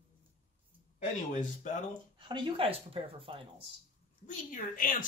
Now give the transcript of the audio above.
Anyways, Battle. How do you guys prepare for finals? Leave your answer.